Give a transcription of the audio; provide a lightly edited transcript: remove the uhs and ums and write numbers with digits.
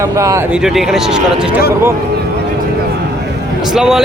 আমরা ভিডিওটি এখানে শেষ করার চেষ্টা করব। আসসালামু।